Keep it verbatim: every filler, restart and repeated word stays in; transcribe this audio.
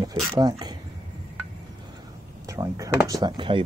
Nip it back. Try and coax that cable.